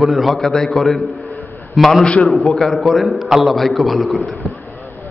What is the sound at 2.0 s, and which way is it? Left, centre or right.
A man's voice, centre.